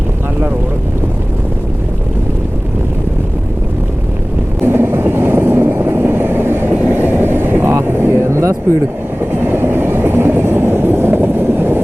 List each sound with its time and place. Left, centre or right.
4.6 s vehicle: right
9.3 s vehicle: right